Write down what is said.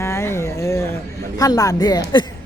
เออ พันล้านแท้